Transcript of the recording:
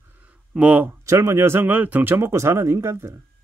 뭐 젊은 여성을 등쳐먹고 사는 인간들.